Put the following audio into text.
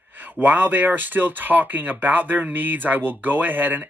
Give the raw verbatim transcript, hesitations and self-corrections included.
While they are still talking about their needs, I will go ahead and